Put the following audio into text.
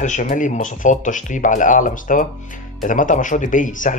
الشمالي بمواصفات تشطيب على أعلى مستوى. يتمتع مشروع دبي الساحل.